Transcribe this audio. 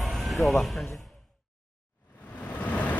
给我吧，편지。